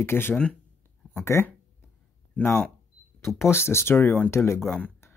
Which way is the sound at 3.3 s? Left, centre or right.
Left.